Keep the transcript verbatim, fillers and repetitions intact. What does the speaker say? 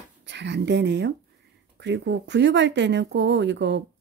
잘 안 되네요. 그리고 구입할 때는 꼭 이거.